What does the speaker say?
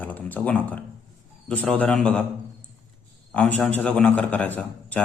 झाला तुमचा गुणाकार. दुसरं उदाहरण बघा, अंशांशाचा गुणाकार करायचा. 4.